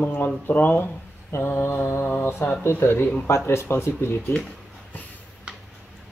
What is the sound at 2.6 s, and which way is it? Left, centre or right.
Speech, left.